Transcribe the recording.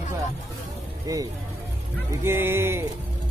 Iki.